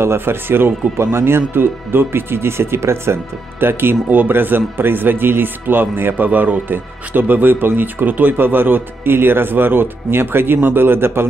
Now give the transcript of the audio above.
Форсировку по моменту до 50%. Таким образом производились плавные повороты. Чтобы выполнить крутой поворот или разворот, необходимо было дополнительно.